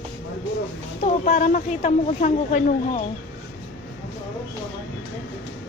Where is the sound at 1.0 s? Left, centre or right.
Left.